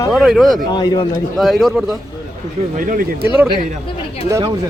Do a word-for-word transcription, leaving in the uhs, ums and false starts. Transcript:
വേണോ? ഇരുപത് മതി. ആ, ഇരുപത്. ഇരുപത് കൊടുത്താ. ചില്ലറ കൊടുക്ക്. ഞാൻ.